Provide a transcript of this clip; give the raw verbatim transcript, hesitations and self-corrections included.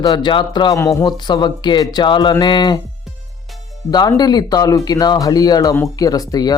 ಜಾತ್ರಾ ಮಹೋತ್ಸವಕ್ಕೆ ಚಾಲನೆ. ದಾಂಡೇಲಿ ತಾಲೂಕಿನ ಹಳಿಯಾಳ ಮುಖ್ಯ ರಸ್ತೆಯ.